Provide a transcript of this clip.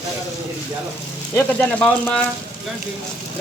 1052માં.